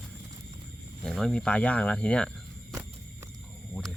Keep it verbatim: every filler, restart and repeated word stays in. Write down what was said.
อย่างน้อยมีปลาย่างแล้วทีเนี้ย โอ้โหเดี๋ยว